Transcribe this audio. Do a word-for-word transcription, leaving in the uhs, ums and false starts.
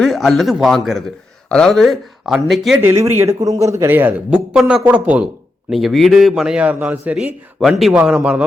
அல்லது வாங்குறது. அதாவது அன்னைக்கே டெலிவரி எடுக்கணுங்கிறது கிடையாது. புக் பண்ணால் கூட போதும். நீங்கள் வீடு மனையாக இருந்தாலும் சரி, வண்டி வாகனமாக இருந்தாலும்.